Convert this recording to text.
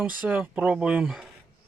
Все, пробуємо.